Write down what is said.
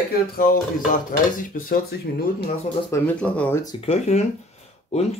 Deckel drauf, wie gesagt, 30 bis 40 Minuten lassen wir das bei mittlerer Hitze köcheln. Und